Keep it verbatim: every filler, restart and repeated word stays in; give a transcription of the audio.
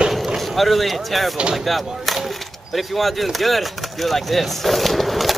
Utterly terrible, like that one. But if you want to do them good, do it like this.